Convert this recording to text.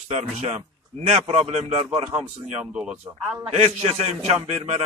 Göstərmişəm. Nə problemlər var, hamısının yanında olacağam. Heç kəsə imkan vermərəm.